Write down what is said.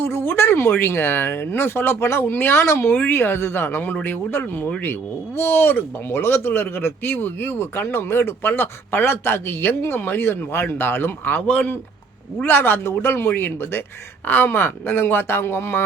ஒரு உடல் மொழிங்க. இன்னும் சொல்லப்போனால் உண்மையான மொழி அதுதான், நம்மளுடைய உடல் மொழி. ஒவ்வொரு உலகத்தில் இருக்கிற தீவு கீவு கண்ணம் மேடு பள்ளம் பள்ளத்தாக்கு எங்கே மனிதன் வாழ்ந்தாலும் அவன் உள்ளார அந்த உடல் மொழி என்பது, ஆமாம், அந்த உங்கள் ஆத்தா உங்கள் அம்மா.